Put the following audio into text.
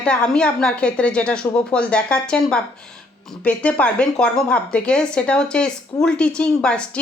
আমি আপনার ক্ষেত্রে যেটা শুভ ফল দেখাচ্ছেন বা পেতে পারবেন কর্মভাব থেকে, সেটা হচ্ছে স্কুল টিচিং বা।